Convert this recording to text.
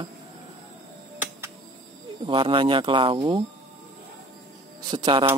Warnanya kelawu. Secara